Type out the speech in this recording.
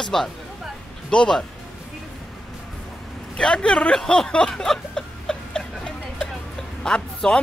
10 बार, 2 बार। क्या कर रहे हो आप? 100।